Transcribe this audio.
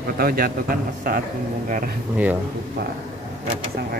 Siapa tahu jatuh kan pas saat pembongkaran. Iya. Lupa. Kita pasang lagi.